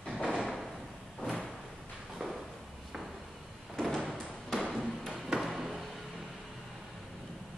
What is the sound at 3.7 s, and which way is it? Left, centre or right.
Door, centre.